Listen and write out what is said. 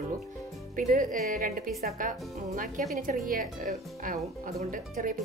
അപ്പോൾ ഇത് 2 പീസാക്കാം, മൂന്നാക്കിയാൽ പിന്നെ ചെറിയ ആവും. അതുകൊണ്ട് ചെറിയ പീസ്.